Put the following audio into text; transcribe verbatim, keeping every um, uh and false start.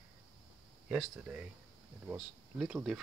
Yesterday it was little different.